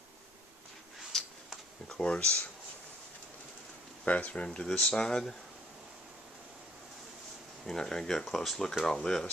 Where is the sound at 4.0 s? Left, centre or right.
Left.